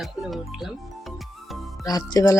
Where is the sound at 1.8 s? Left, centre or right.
Centre.